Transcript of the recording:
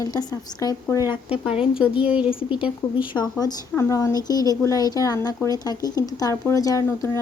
Subscribe করে রাখতে পারেন। যদিও এই রেসিপিটা খুবই সহজ, আমরা অনেকেই রেগুলার এটা রান্না করে থাকি, কিন্তু তারপরেও যারা নতুন।